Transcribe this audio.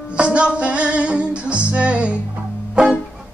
There's nothing to say.